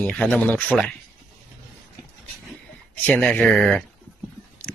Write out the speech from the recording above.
还能不能出来？现在是。